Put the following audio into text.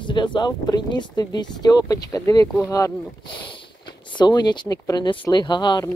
Зв'язав, приніс тобі, Стьопочка, диви, яку гарну. Сонячник принесли гарний.